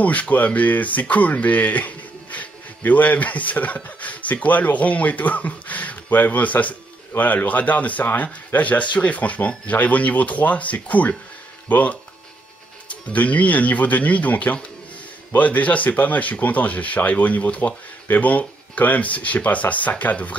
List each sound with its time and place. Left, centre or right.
0.0 s speech: left
13.1 s speech: left